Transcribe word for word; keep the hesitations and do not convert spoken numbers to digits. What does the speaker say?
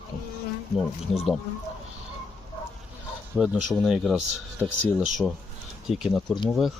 Ну, гніздом. Видно, що вони якраз так сіли, що тільки на кормових.